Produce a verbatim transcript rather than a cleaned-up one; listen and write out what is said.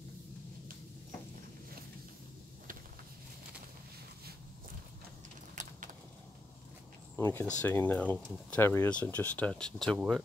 You can see now terriers are just starting to work.